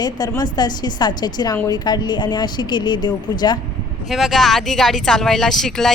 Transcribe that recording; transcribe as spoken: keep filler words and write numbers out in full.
तर मस्त अशी साच्याची रांगोळी काढली आणि अशी केली देवपूजा. हे बघा, आधी गाडी चालवायला शिकला.